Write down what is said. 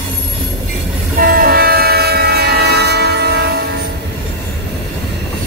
(no speech)